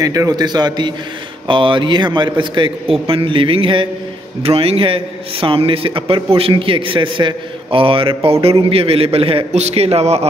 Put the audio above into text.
Enter होते साथ ही, और ये हमारे पास का एक ओपन लिविंग है, ड्राइंग है, सामने से अपर पोर्शन की एक्सेस है और पाउडर रूम भी अवेलेबल है। उसके अलावा।